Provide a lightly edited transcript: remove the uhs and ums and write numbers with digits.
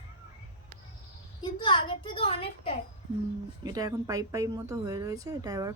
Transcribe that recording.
কিন্তু আগের থেকে অনেকটাই। এটা এখন পাইপ পাইপ মতো হয়ে রয়েছে, এটা এবার।